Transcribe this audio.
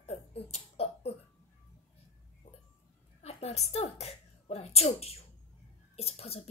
I'm stuck. What I told you. It's a puzzle.